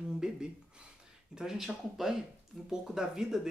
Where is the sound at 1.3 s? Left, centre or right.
Centre.